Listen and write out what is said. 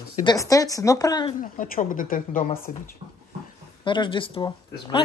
Іде стеться? Ну правильно. А чого будете вдома сидіти? На Рождество.